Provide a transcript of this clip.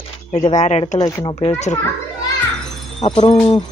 இதை வேறு இடத்துல வைக்கணும், அப்படியே வச்சுருக்கோம். அப்புறம்.